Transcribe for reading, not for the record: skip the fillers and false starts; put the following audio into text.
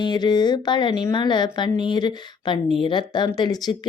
பழனி மலை பன்னீர் பன்னீரத்தான் தெளிச்சுக்கு.